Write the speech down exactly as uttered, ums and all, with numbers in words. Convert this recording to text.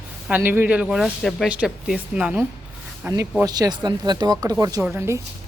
అన్ని వీడియోలు కూడా step by step తీస్తున్నాను, అన్నీ పోస్ట్ చేస్తాను. ప్రతి ఒక్కటి కూడా చూడండి.